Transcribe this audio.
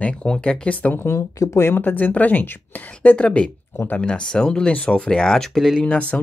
Né? Com a questão com o que o poema está dizendo para a gente. Letra B. Contaminação do lençol freático pela eliminação